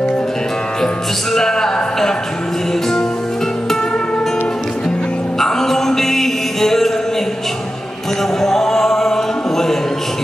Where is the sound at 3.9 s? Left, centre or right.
Left.